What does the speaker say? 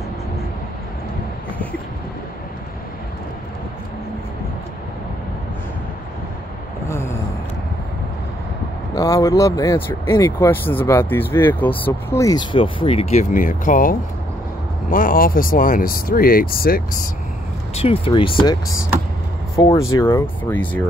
Now, I would love to answer any questions about these vehicles, so please feel free to give me a call. My office line is 386-236-4030.